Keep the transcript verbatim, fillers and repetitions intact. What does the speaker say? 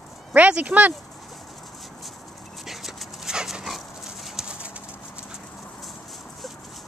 Razzie, come on.